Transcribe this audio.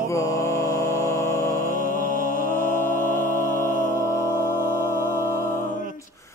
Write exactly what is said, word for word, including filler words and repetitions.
Art.